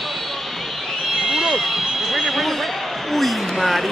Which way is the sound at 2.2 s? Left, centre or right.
Centre.